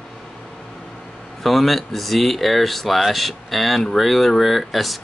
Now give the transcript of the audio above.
Filament Z Air Slash, and regular rare S.